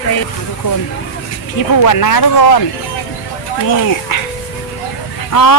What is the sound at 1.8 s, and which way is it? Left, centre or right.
Speech, left.